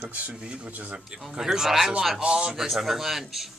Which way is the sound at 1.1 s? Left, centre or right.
Centre.